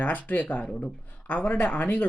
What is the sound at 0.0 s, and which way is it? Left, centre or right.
Speech, left.